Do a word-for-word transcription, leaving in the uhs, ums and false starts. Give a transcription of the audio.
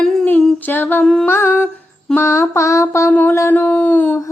మన్నించవమ్మా మా పాపములను.